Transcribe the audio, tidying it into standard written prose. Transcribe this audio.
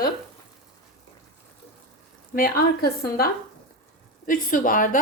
Ve arkasından 3 su bardağı.